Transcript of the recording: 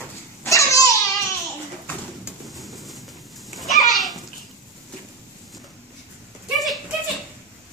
Get it! Get it!